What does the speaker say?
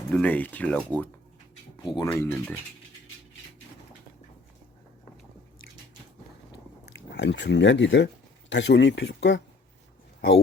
눈에 익히려고 보고는 있는데. 안 춥냐 니들? 다시 옷 입혀줄까? 아,